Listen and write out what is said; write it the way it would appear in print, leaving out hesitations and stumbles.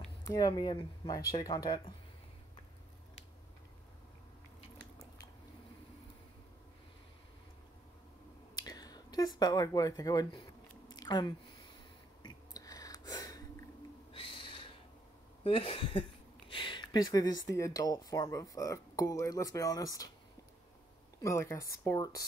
You know me and my shitty content. Just about like what I think it would. Basically, this is the adult form of Kool-Aid, let's be honest. Like a sports.